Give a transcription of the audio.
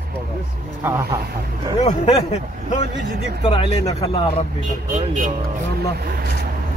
هو اللي يجي يقطر علينا خلاها ربي. أيوه والله.